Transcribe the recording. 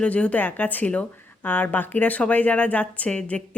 যেহেতু একা ছিল, আর বাকিরা সবাই যারা যাচ্ছে।